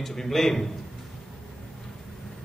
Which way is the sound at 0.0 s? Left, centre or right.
Centre.